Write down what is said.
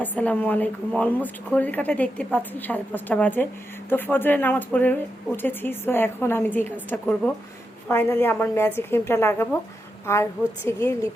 আসসালামু আলাইকুম। অলমোস্ট ঘড়ির কাঁটা দেখতে পাচ্ছেন 5:30 বাজে। তো ফজরের নামাজ পড়ে উঠেছি। সো এখন আমি যে কাজটা করব, ফাইনালি আমার ম্যাজিক ক্রিমটা লাগাবো আর হচ্ছে গিয়ে লিপ।